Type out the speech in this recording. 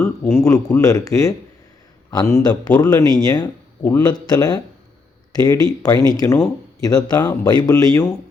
உங்களுக்குள்ளே இருக்குது. அந்த பொருளை நீங்கள் உள்ளத்தில் தேடி பயணிக்கணும். இதைத்தான் பைபிள்லையும்.